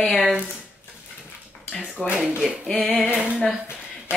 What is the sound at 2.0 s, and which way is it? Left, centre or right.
Speech, left.